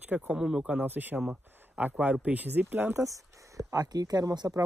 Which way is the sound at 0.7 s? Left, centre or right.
Right.